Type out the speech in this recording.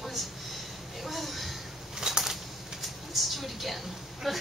Let's do it again.